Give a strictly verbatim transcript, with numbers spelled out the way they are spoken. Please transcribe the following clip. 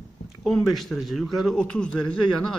on beş derece yukarı, otuz derece yana.